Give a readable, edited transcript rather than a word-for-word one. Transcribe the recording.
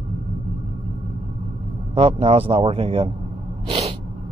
Oh, now it's not working again.